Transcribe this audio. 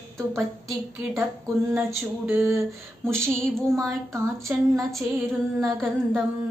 പറ്റിക്കിടക്കുന്ന ചൂട്, മുഷീവുമായി കാച്ചെണ്ണ ചേരുന്ന ഗന്ധം.